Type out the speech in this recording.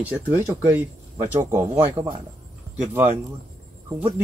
Mình sẽ tưới cho cây và cho cỏ voi các bạn ạ. Tuyệt vời luôn, không vứt đi.